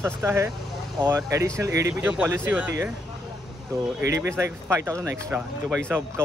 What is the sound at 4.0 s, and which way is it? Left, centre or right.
Speech, centre.